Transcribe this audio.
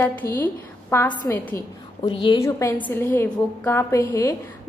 थी? पास में थी। और ये जो पेंसिल है वो कहाँ पे है?